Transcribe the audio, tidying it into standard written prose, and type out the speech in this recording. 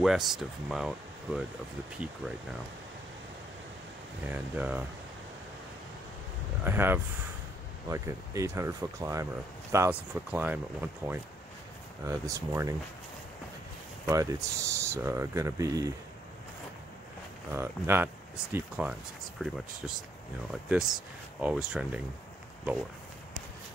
West of Mount Hood, of the peak right now. And I have like an 800-foot climb or a 1,000-foot climb at one point this morning, but it's going to be not steep climbs. It's pretty much just, you know, like this, always trending lower.